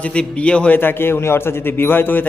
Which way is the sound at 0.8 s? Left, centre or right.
Left.